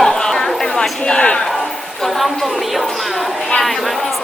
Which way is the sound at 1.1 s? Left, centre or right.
Left.